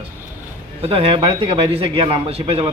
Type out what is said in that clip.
হয়তো হ্যাঁ, বাড়ি থেকে বাইরে গিয়া নাম সিপাহীজলা।